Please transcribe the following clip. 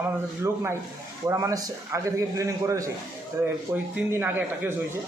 আমাদের লোক নাই, ওরা মানে আগে থেকে প্ল্যানিং করে রেখেছে। তো ওই 3 দিন আগে একটা কেস হয়েছে।